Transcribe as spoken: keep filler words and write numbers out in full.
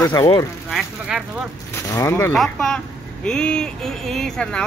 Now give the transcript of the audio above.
De sabor. Esto va a agarrar sabor. Ándale. Con papa y, y, y zanahoria.